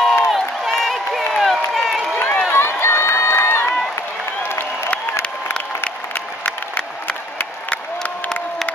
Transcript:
Thank you. Thank you.